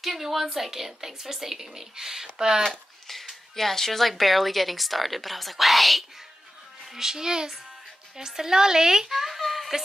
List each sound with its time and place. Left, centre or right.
0.0 s a woman's voice: centre
2.3 s a child's voice: right
3.1 s a woman's voice: centre
7.0 s a child's voice: centre
9.4 s a sound: centre